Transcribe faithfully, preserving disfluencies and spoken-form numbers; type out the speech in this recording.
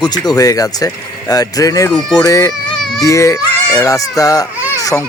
সংকুচিত হয়ে গেছে। ড্রেনের উপরে দিয়ে রাস্তা।